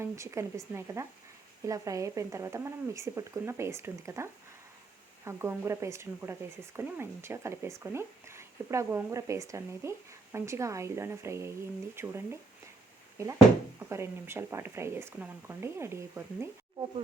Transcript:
మంచిగా కనిపిస్తున్నాయి కదా. ఇలా ఫ్రై అయిపోయిన తర్వాత మనం మిక్సీ పట్టుకున్న పేస్ట్ ఉంది కదా, ఆ గోంగూర పేస్ట్ని కూడా వేసేసుకొని మంచిగా కలిపేసుకొని ఇప్పుడు ఆ గోంగూర పేస్ట్ అనేది మంచిగా ఆయిల్లోనే ఫ్రై అయ్యింది చూడండి. ఇలా ఒక 2 నిమిషాల పాటు ఫ్రై చేసుకున్నాం అనుకోండి, రెడీ అయిపోతుంది. పోపు.